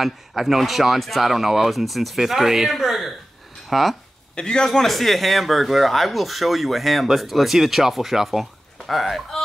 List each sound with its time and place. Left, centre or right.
0.0 s speech: centre
4.4 s a man's voice: centre
4.6 s speech: centre